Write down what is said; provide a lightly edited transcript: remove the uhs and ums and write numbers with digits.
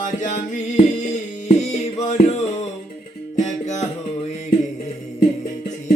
আজ আমি বড় একা হয়ে গেছি।